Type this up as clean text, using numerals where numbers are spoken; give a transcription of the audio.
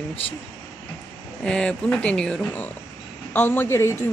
için. Bunu deniyorum. Alma gereği duymadım.